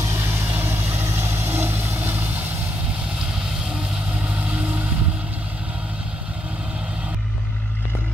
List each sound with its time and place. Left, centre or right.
0.0 s vehicle: right
4.4 s vehicle: right